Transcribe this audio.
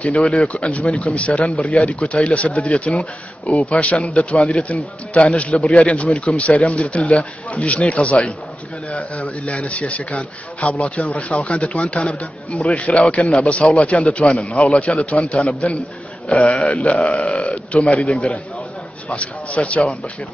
کەینەوە لەوێ ئەنجومەنی کۆمیساران بڕیاری کۆتایی لەسەر دەدرێتن و پاشان دەتوانرێتن تانەش لە بڕیاری ئەنجومەنی کۆمیساریان بدرێتن لە لیژنەی قەزایی. جگە لە لایەنە سیاسیەکان، هاوڵاتیان و ڕێکخراوەکان دەتوانن تانە بدەن؟ ڕێکخراوەکان نا، بەس هاوڵاتیان دەتوانن، هاوڵاتیان دەتوانن تانە بدەن لە تۆماری دەنگدەران. سپاس کاک. سەرچاوان بەخێر.